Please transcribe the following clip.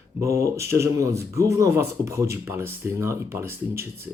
Bo szczerze mówiąc, gówno was obchodzi Palestyna i Palestyńczycy.